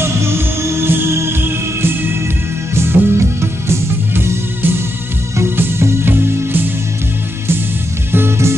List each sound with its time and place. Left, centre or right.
0.0 s music: right
2.7 s music: right
8.1 s music: right